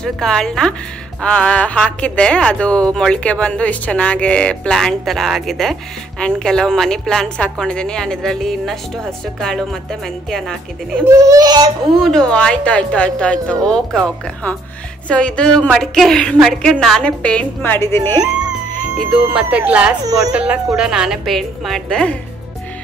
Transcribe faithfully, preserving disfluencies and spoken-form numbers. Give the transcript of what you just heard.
ಕಾಳನ್ನ ಹಾಕಿದ್ದೆ, ಅದು ಮೊಳಕೆ ಬಂದು ಇಷ್ಟು ಚೆನ್ನಾಗಿ ಪ್ಲ್ಯಾಂಟ್ ಥರ ಆಗಿದೆ. ಆ್ಯಂಡ್ ಕೆಲವು ಮನಿ ಪ್ಲ್ಯಾಂಟ್ಸ್ ಹಾಕ್ಕೊಂಡಿದ್ದೀನಿ. ಆ್ಯಂಡ್ ಇದರಲ್ಲಿ ಇನ್ನಷ್ಟು ಹಸಿರು ಕಾಳು ಮತ್ತು ಮೆಂತ್ಯನ ಹಾಕಿದ್ದೀನಿ. ಹ್ಞೂ ಆಯ್ತು ಆಯ್ತು ಆಯ್ತು ಆಯಿತು ಓಕೆ ಓಕೆ ಹಾಂ. ಸೊ ಇದು ಮಡಿಕೆ ಮಡಿಕೆ ನಾನೇ ಪೇಂಟ್ ಮಾಡಿದ್ದೀನಿ ಇದು, ಮತ್ತು ಗ್ಲಾಸ್ ಬಾಟಲ್ನ ಕೂಡ ನಾನೇ ಪೇಂಟ್ ಮಾಡಿದೆ.